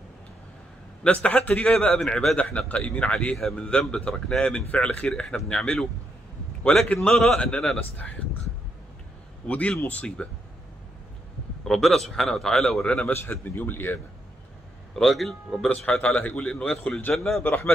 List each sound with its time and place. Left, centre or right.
1.0 s a man's voice: centre
3.3 s a man's voice: centre
9.5 s a man's voice: centre
11.6 s a man's voice: centre
12.8 s a man's voice: centre
13.1 s speech: left
15.0 s a man's voice: centre
16.0 s a man's voice: centre